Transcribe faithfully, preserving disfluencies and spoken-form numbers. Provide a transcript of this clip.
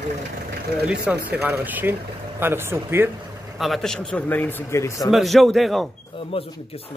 L'essence غير الشين غير السوبير أربعطاش خمسة وثمانين سكا l'essence. سما الجودة غا. مازوت نكس.